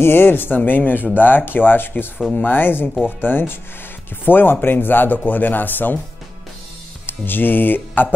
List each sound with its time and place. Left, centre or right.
0.0 s speech: left
7.1 s music: left